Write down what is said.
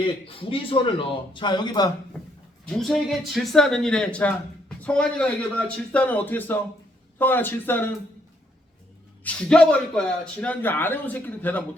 구리선을 넣어. 자, 여기 봐. 무색의 질산은이래. 자, 성환이가 얘기해봐. 질산은 어떻게 써? 성환아, 질산은 죽여버릴 거야. 지난주에 안 해온 새끼들 대답 못.